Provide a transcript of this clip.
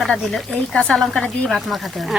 দিল, এই কাঁচা লঙ্কাটা দিয়ে ভাত মাখাতে হবে।